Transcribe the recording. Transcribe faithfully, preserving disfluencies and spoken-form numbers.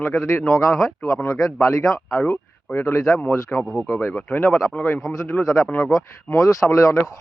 আপোনালোকে যদি নগাঁৱৰ হয়, তো আপোনালোকে বালিগাঁও আৰু সৰিয়হতলী যায় ম'হ যুঁজখন উপভোগ কৰিব পাৰিব। ধন্যবাদ, আপোনালোকৰ ইনফৰ্মেশ্যন দিলোঁ যাতে আপোনালোকৰ ম'হ যুঁজ চাবলৈ যাওঁতে।